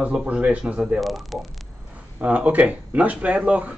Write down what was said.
Zelo požrešna zadeva lahko. Ok, naš predlog.